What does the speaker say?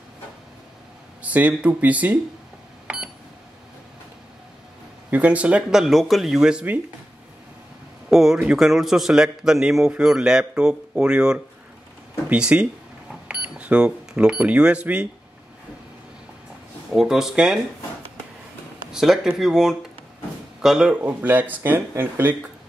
Save to PC. You can select the local USB, or you can also select the name of your laptop or your PC. So local USB, auto scan. Select if you want color or black scan and click.